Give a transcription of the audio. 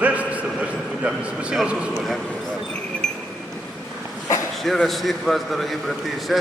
Сердечну, сердечну подяку. Спасибо вас, Господь. Ще раз всіх вас, дорогі брати і сестри.